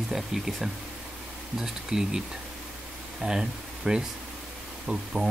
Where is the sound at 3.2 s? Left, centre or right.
Centre.